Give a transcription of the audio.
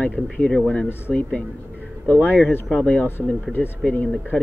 My computer when I'm sleeping. The liar has probably also been participating in the cutting.